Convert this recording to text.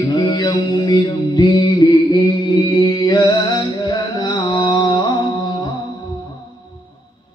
يوم الدين. إياك نعبد.